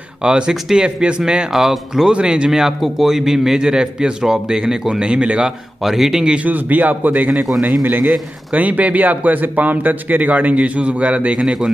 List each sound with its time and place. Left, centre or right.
0.2 s a man's voice: centre
1.5 s speech: centre
2.1 s a man's voice: centre
5.8 s speech: centre
6.4 s speech: right
11.4 s a man's voice: centre